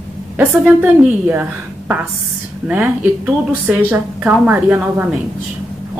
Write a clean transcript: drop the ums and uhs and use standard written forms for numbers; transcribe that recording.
Essa ventania passe, né? E tudo seja calmaria novamente.